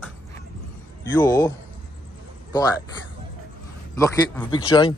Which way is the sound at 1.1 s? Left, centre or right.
Centre.